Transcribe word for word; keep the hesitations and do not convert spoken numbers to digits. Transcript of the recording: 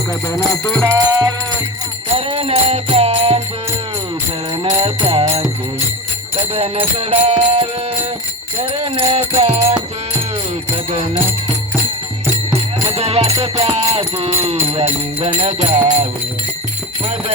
कदन सोडावे चरण त्यांचे, चरण त्यांचे कदन सोडावे, चरण त्यांचे कदन. मज वाट त्याचे आलिंगन द्यावे. मज.